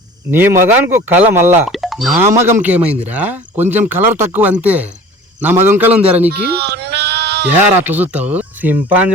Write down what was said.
నీ మగానికి కళ మళ్ళా. నా మగంకేమైందిరా? కొంచెం కలర్ తక్కువ అంతే. నా మగం కల ఉందిరా నీకు? ఏరా అట్లా చూస్తావు? సింపాంజీ.